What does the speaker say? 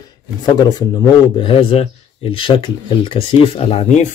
انفجروا في النمو بهذا الشكل الكثيف العنيف.